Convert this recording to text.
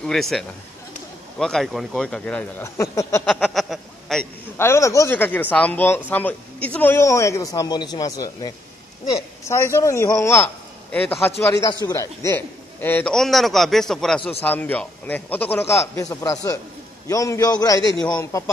嬉しそうやな。若い子に声かけられたから。はい。はい、ほな 50×3 本、3本。いつも4本やけど3本にします。ね。で、最初の2本は、8割ダッシュぐらいで、女の子はベストプラス3秒。ね。男の子はベストプラス4秒ぐらいで2本パッパ。